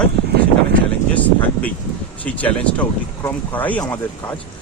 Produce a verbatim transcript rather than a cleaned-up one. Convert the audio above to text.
সেখানে চ্যালেঞ্জেস থাকবেই। সেই চ্যালেঞ্জটা অতিক্রম করাই আমাদের কাজ।